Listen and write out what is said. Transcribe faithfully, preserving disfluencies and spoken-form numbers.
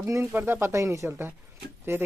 नींद पड़ता है पता ही नहीं चलता है। तो ये।